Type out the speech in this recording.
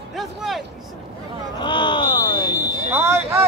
This way. All right.